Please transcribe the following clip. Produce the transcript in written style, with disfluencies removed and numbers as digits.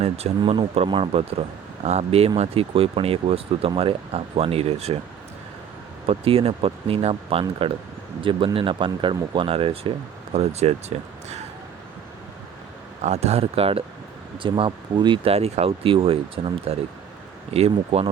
જન્મનું પ્રમાણપત્ર, આ બેમાંથી કોઈ પણ એક વસ્તુ તમારે આપવાની રહેશે. પતિ અને પત્નીના પાન કાર્ડ, જે બંનેના પાન કાર્ડ મૂકવાના રહેશે, ફરજિયાત છે. આધાર કાર્ડ, જેમાં પૂરી તારીખ આવતી હોય, જન્મ તારીખ, એ મૂકવાનો.